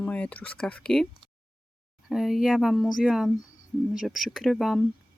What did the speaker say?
Moje truskawki. Ja Wam mówiłam, że przykrywam.